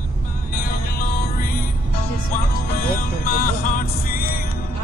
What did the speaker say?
Your glory, what will my heart feel?